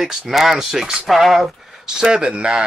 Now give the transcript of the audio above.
965-79.